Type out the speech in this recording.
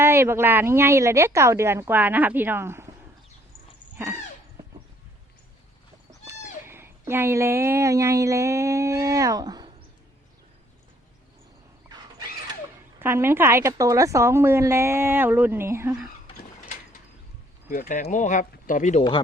บักหลานี่ใหญ่ละเด้ 9 เดือนกว่านะคะ พี่น้องค่ะ ใหญ่แล้ว ใหญ่แล้ว คันแม่นขายกะโตละ 20,000 แล้วรุ่นนี้ เผือกแตงโมครับ ตอร์ปิโดครับ